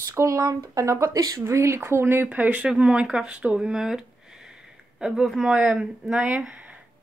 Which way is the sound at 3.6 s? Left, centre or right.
Centre.